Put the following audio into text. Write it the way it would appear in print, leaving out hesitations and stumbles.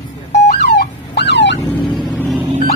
(no speech)